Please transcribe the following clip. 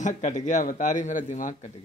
Cut गया, बता रही मेरा दिमाग कट गया।